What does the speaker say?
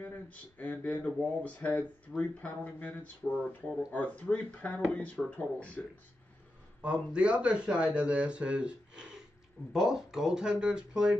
Minutes, and then the Wolves had 3 penalty minutes for a total, or 3 penalties for a total of 6. The other side of this is both goaltenders played.